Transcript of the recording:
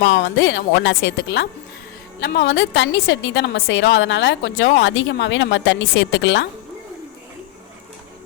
வந்து நம்ம ஒன்றா சேர்த்துக்கலாம். நம்ம வந்து தண்ணி சட்னி தான் நம்ம செய்கிறோம், அதனால் கொஞ்சம் அதிகமாகவே நம்ம தண்ணி சேர்த்துக்கலாம்.